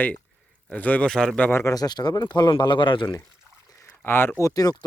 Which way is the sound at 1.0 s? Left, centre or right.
Centre.